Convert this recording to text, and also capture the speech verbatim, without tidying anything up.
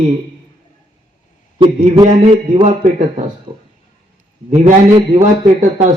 की दिव्याने दिवा पेटत असतो, दिव्याने दिवा पेटत असतो.